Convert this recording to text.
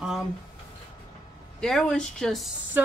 There was just